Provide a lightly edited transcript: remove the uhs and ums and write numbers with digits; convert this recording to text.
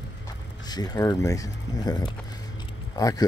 She heard me. I couldn't.